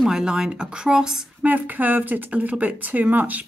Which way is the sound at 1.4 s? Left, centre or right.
Right.